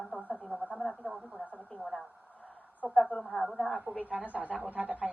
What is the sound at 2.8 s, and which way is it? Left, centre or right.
Speech, centre.